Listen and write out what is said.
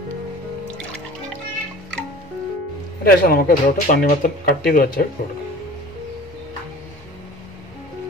അതിനുശേഷം നമുക്ക് ഇതിലോട്ട് തണ്ണിമത്തൻ കട്ട് ചെയ്ത് വെച്ച് ഇട്ട് കൊടുക്കാം.